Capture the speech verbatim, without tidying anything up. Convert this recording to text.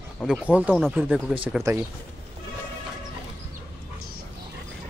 अब देखो खोलता हूँ ना फिर देखो कैसे करता है ये।